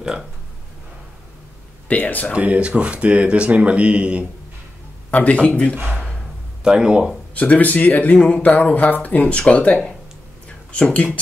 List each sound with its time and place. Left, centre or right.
1.9 s speech: left
2.3 s speech: right
5.1 s a man's voice: left
6.6 s speech: centre
7.3 s speech: left